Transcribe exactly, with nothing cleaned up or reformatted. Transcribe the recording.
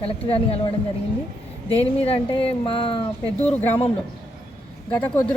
Collector గారిని కలవడం జరిగింది. దేని మీద అంటే, మా పెద్దూరు గ్రామంలో గత కొద్ది.